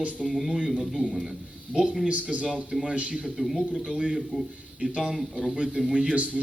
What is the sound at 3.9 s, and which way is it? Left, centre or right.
A man's voice, right.